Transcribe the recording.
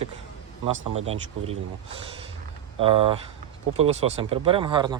У нас на майданчику в Рівному. Попилососимо, приберемо гарно.